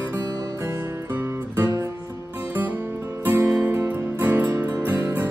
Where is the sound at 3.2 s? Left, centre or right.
Right.